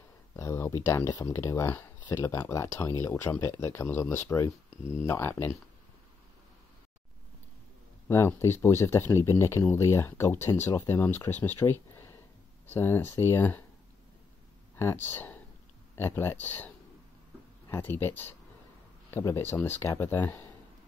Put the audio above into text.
Though I'll be damned if I'm going to fiddle about with that tiny little trumpet that comes on the sprue. Not happening. Well, these boys have definitely been nicking all the gold tinsel off their mum's Christmas tree. So that's the hats, epaulets, hatty bits, a couple of bits on the scabbard there.